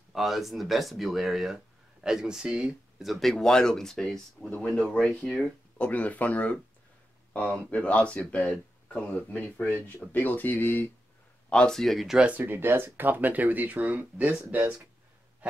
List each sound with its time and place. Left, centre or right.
0.1 s speech: centre
3.0 s speech: centre
5.4 s speech: centre
11.5 s speech: centre
12.2 s speech: right